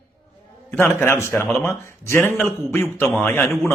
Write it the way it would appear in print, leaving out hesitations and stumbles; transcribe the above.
ഇതാണ് കലാവിഷ്കാരം. അഥവാ ജനങ്ങൾക്ക് ഉപയുക്തമായ അനുഗുണ.